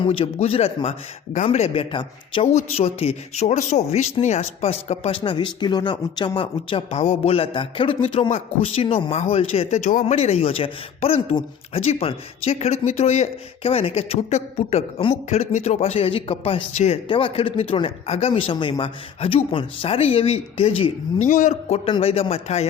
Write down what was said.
મુજબ ગુજરાતમાં ગામડે બેઠા 1400થી 1620ની આસપાસ કપાસના 20 કિલોના ઊંચામાં ઊંચા ભાવો બોલાતા ખેડૂત મિત્રોમાં ખુશીનો માહોલ છે તે જોવા મળી રહ્યો છે. પરંતુ હજી પણ જે ખેડૂત મિત્રોએ કહેવાય ને કે છૂટક પૂટક અમુક ખેડૂત મિત્રો પાસે હજી કપાસ છે, તેવા ખેડૂત મિત્રોને આગામી સમયમાં હજુ પણ સારી એવી તેજી New York cotton વાયદામાં થાય.